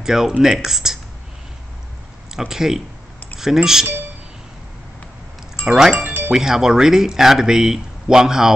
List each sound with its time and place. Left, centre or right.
0.0 s speech: centre
2.3 s speech: centre
5.6 s speech: centre
5.9 s music: right
6.3 s speech: centre